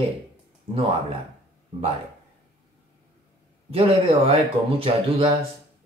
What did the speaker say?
Él no habla, vale. Yo le veo a él con muchas dudas.